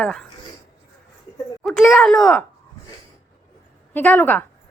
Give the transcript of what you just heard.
कुठली घालू? ही घालू का?